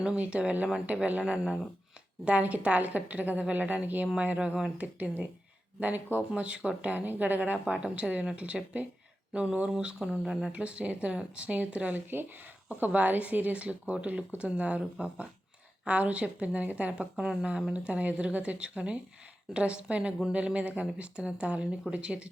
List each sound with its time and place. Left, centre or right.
0.0 s speech: centre
8.5 s speech: centre
9.3 s speech: centre